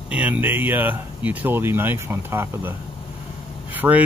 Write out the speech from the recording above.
And a utility knife on top of the fridge.